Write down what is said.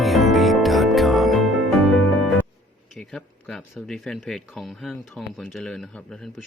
Premiumbeat.com. โอเคครับกราบสวัสดีแฟนเพจของห้างทองผลเจริญนะครับ และท่านผู้